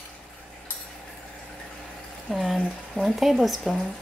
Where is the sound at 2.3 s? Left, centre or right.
Centre.